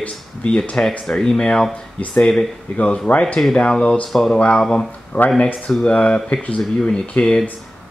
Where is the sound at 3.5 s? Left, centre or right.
Centre.